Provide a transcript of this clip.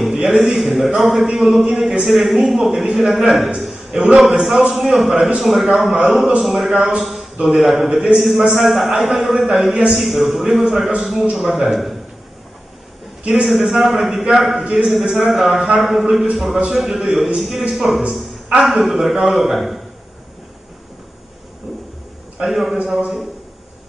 Ya les dije, el mercado objetivo no tiene que ser el mismo que eligen las grandes. Europa, Estados Unidos, para mí son mercados maduros, son mercados donde la competencia es más alta, hay mayor rentabilidad, sí, pero tu riesgo de fracaso es mucho más grande. ¿Quieres empezar a practicar y quieres empezar a trabajar con un proyecto de exportación? Yo te digo, ni siquiera exportes, hazlo en tu mercado local. ¿Alguien lo ha pensado así?